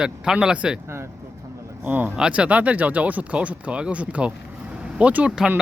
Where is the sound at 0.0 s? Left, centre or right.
Centre.